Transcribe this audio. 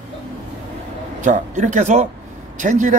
자, 이렇게 해서 change.